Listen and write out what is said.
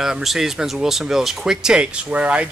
Mercedes-Benz of Wilsonville is Quick Takes, where I